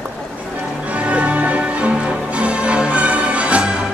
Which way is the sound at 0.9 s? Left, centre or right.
Right.